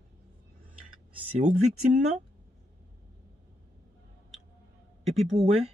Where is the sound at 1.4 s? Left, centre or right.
Right.